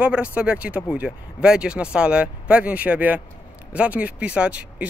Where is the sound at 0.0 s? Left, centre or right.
Right.